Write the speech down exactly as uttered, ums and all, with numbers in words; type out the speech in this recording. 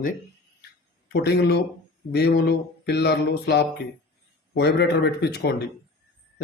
ఫుటింగ్లు, భీములు, పిల్లర్లు, స్లాబ్కి వైబ్రేటర్ పెట్టించుకోండి.